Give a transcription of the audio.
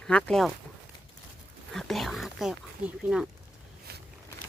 หักแล้ว หักแล้ว หักแล้ว นี่พี่น้อง